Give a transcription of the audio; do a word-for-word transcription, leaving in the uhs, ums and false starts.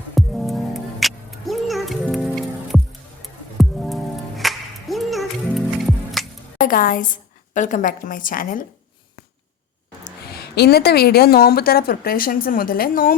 Guys, welcome back to my channel. ഇന്നത്തെ video നോമ്പുതുറ preparations മുതൽ നോമ്പ്.